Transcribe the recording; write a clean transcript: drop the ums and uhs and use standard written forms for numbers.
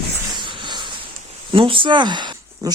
Ну все. Ну.